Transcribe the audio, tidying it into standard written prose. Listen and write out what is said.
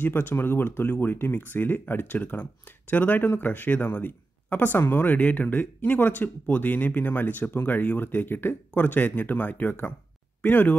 പച്ചമുളക് വെളുത്തുള്ളി കൂടിയിട്ട് മിക്സിയിൽ അടിച്ചെടുക്കണം. ചെറുതായിട്ടൊന്ന് ക്രഷ് ചെയ്താൽ മതി. അപ്പോൾ സംഭവം റെഡി ആയിട്ടുണ്ട്. ഇനി കുറച്ച് പുതിനയും പിന്നെ മല്ലിച്ചപ്പും കഴുകി വൃത്തിയാക്കിയിട്ട് കുറച്ച് അരിഞ്ഞിട്ട് മാറ്റി വെക്കാം. പിന്നെ ഒരു